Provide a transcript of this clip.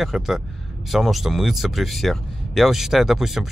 Это все равно, что мыться при всех. Я вот считаю, допустим,